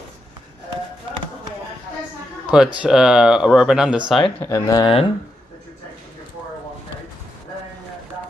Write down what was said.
Put a rubber band on this side, and then